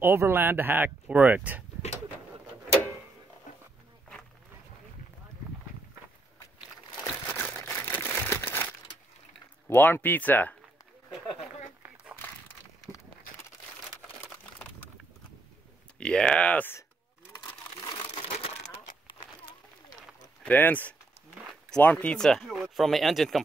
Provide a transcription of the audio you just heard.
Overland hack worked. Warm pizza. Yes. Vince, warm pizza from my engine compartment.